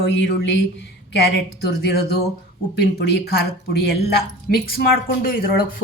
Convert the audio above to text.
ಈರುಳ್ಳಿ, ಕ್ಯಾರೆಟ್ ತುರಿದಿರೋದು, ಉಪ್ಪಿನ ಪುಡಿ, ಖಾರದ ಪುಡಿ ಎಲ್ಲ ಮಿಕ್ಸ್ ಮಾಡಿಕೊಂಡು ಇದರೊಳಗೆ.